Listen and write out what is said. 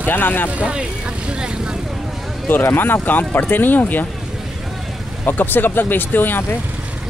क्या नाम है आपका? अब्दुल रहमान। तो रहमान, आप काम पढ़ते नहीं हो क्या? और कब से कब तक बेचते हो यहाँ पे?